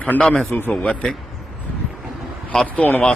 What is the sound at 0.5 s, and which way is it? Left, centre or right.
Speech, left.